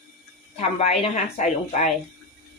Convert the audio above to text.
ทำไว้นะคะ ใส่ลงไป